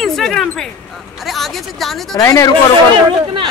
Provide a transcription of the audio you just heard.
Instagram पे। अरे आगे से जाने तो। नहीं नहीं, रुको रुको रुको।